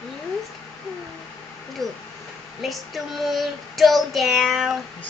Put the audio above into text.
Do Mr. Moon, go down.